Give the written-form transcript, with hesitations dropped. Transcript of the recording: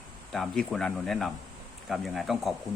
ตามที่คุณอานนท์แนะนำครับยังไงต้องขอบคุณ